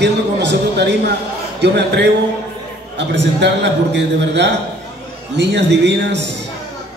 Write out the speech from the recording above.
Con nosotros tarima, yo me atrevo a presentarlas porque de verdad, niñas divinas.